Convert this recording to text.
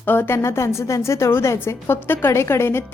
त्यांना त्यांचे त्यांचे तळू द्यायचे, फक्त कडेकडेने.